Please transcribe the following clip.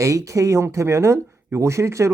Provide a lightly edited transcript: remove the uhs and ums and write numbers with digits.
AK 형태면은 요거 실제로.